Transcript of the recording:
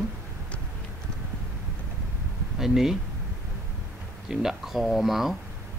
ហើយនេះយើងដាក់ខមក។